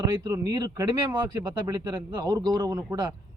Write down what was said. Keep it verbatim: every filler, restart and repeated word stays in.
ರೈತರು ನೀರು ಕಡಿಮೆ ಮಾಡಿಸಿ ಭತ್ತ ಬೆಳೀತಾರೆ ಅಂತಂದ್ರೆ ಅವ್ರ ಗೌರವವನ್ನು ಕೂಡ.